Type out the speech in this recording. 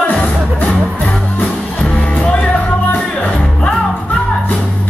Oh, you have no idea how much.